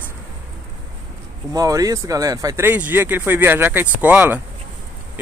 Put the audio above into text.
O Maurício, galera, faz 3 dias que ele foi viajar com a escola.